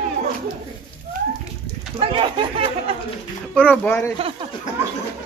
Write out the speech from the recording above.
Uro bore.